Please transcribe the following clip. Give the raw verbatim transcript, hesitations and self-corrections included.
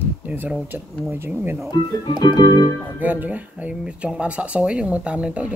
យើងសូន្យចិតសិបមួយអញ្ចឹងមាន organ អញ្ចឹងហើយចង់បានសាក់សូអីយើងមើលតាមនេះទៅ។